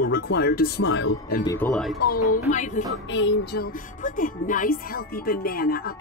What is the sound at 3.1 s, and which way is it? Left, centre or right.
Speech, left.